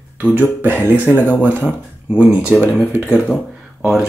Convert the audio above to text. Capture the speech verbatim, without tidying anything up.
तो जो पहले से लगा हुआ था वो नीचे वाले में फिट कर दो और।